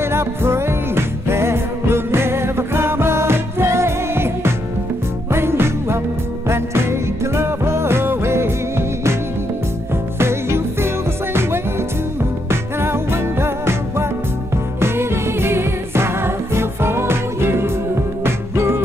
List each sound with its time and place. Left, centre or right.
0.0 s music: right
10.1 s music: right
12.4 s music: right